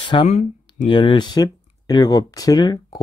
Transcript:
3 10 7 7